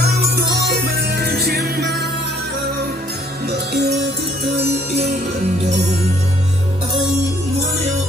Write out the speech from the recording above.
Yêu em thiết tha như yêu lần đầu, anh muốn yêu.